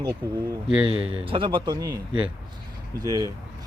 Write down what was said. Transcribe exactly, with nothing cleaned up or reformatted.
거 보고 예, 예, 예. 찾아봤더니 예. 이제.